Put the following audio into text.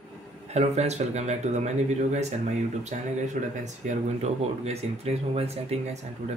Hello friends, welcome back to the many video guys and my YouTube channel guys. Today friends, we are going to talk about guys Infinix mobile setting guys, and today